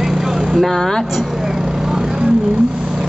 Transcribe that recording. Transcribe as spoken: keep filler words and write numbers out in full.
Matt.